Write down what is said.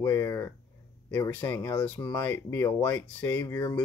Where they were saying how this might be a white savior